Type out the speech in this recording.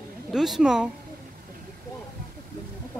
Doucement.